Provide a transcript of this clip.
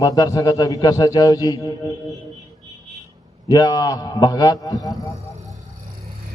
मतदारसंघाचा विकासाच्या ऐवजी या भागात.